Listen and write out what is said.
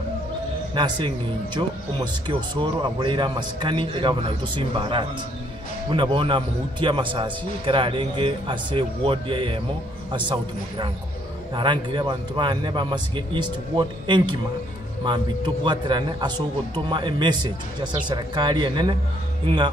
Nase eng'encho omosike Osoro aboreire amasikani egavana oito Simba Arati, buna bono amoutie amasasi ekero arenge ase eward eyemo ase South Mugirango. Narangeire abanto bane ba Masige East Ward engima mambia tobwaterane ase ogotoma emessage gochia ase eserekari enene ng'a.